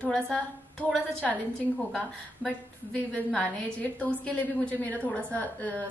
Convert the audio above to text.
थोड़ा सा चैलेंजिंग होगा, but we will manage it. तो उसके लिए भी मुझे मेरा थोड़ा सा